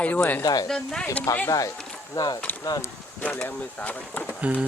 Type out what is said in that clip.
ด้วย เดินได้ เดินได้ เก็บผักได้หน้าแล้งเมษาก็ อืม